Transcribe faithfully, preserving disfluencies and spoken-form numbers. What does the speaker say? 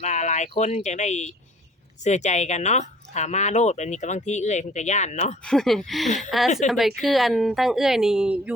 ว่าหลายคนจั่งได้เชื่อใจกันเนาะ ถ้ามาโลดแบบนี้ก็บางทีเอื้อยเพิ่นก็ย้านเนาะ อ่า ไปคืออันทางเอื้อยนี่อยู่